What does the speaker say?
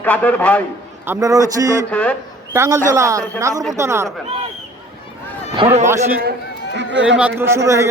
কাদের ভাই। আমরা রয়েছি টাঙ্গাইল জেলার নাগরপুর থানার বাসি এইমাত্র শুরু হয়ে।